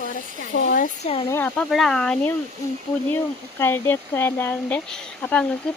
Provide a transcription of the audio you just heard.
Forest ആണ്. അപ്പോൾ ഇവിടെ ആനയും പുലിയും കരടിയൊക്കെ വരാറുണ്ട്. അപ്പോൾ ഞങ്ങൾക്ക്.